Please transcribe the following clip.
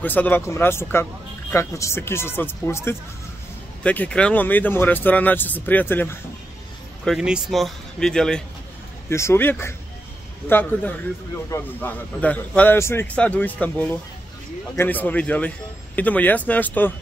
Ako je sad ovako mračno, kako će se kiša sad spustit? Tek je krenulo, mi idemo u restoran naći sa prijateljem kojeg nismo vidjeli još uvijek. Tako da. Nismo vidjeli godinu dana. Da, pa da, još uvijek sad u Istanbulu ga nismo vidjeli. Idemo jest nešto.